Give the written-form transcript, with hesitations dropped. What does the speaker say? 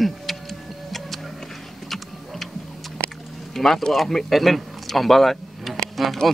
មកទៅអស់អេដមីនអស់អំបិលហើយ។ អូ។